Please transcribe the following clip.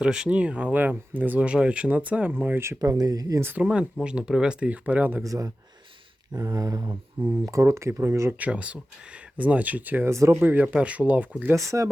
Страшні, але, незважаючи на це, маючи певний інструмент, можна привести їх в порядок за короткий проміжок часу. Значить, зробив я першу лавку для себе.